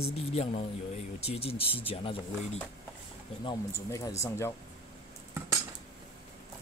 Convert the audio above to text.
是力量呢有接近七甲那种威力。那我们准备开始上胶。